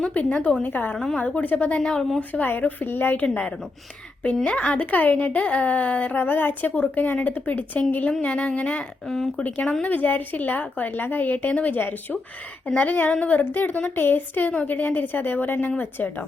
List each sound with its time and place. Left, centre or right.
0.0 s a woman's voice: left
0.9 s a woman's voice: centre
1.2 s a woman's voice: left
1.8 s a woman's voice: centre
2.5 s a woman's voice: left
4.4 s a woman's voice: left
9.0 s speech: centre
9.4 s a woman's voice: left
13.4 s a woman's voice: left